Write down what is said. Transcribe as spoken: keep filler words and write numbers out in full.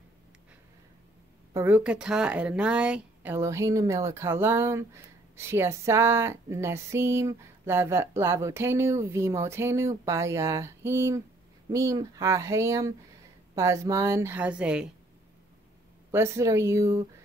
Baruch atah Adonai Eloheinu melech haolam, she'asa nesim lavotenu vimotenu bayahim mim hahayim bazman hazeh. Blessed are you,